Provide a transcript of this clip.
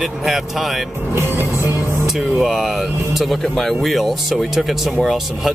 Didn't have time to look at my wheel, so we took it somewhere else in Hudson.